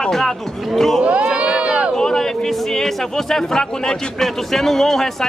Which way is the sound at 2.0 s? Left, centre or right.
Centre.